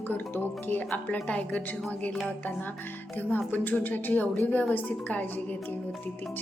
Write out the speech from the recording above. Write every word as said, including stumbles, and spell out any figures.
करतो की आपला टायगर जेव्हा गेला होता ना, तेव्हा आपण झुंजाची एवढी व्यवस्थित काळजी घेतली होती तिची.